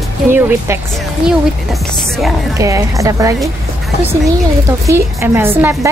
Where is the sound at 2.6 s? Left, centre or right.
Centre.